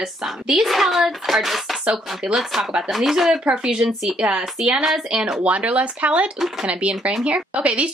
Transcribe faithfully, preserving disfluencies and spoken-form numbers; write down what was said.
Some. These palettes are just so clunky. Let's talk about them. These are the Profusion C uh, Siennas and Wanderlust palette. Ooh, can I be in frame here? Okay, these